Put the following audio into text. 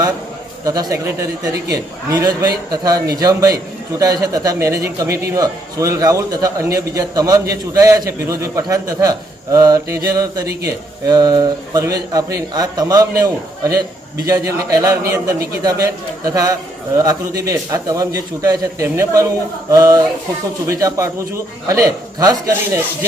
તથા સેક્રેટરી તરીકે નીરજભાઈ તથા નિઝામભાઈ ચૂંટાયા છે તથા મેનેજિંગ કમિટીમાં સોહેલ રાહુલ તથા અન્ય બીજા તમામ જે ચૂંટાયા છે, ફિરોજભાઈ પઠાણ તથા ટ્રેઝરર તરીકે પરવેઝ આફરીન, આ તમામને હું અને બીજા જે એલઆરની અંદર નિકિતાબેન તથા આકૃતિબેન, આ તમામ જે ચૂંટાયા છે તેમને પણ હું ખૂબ ખૂબ શુભેચ્છા પાઠવું છું. અને ખાસ કરીને જે